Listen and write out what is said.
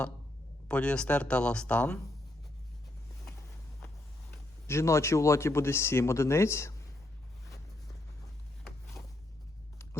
Поліестер та еластан. Жіночий у лоті буде 7 одиниць.